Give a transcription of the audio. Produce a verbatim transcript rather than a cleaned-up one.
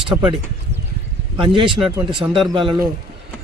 కష్టపడి పనిచేసినటువంటి సందర్భాలలో.